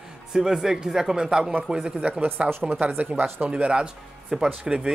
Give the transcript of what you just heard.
Se você quiser comentar alguma coisa, quiser conversar, os comentários aqui embaixo estão liberados. Você pode escrever.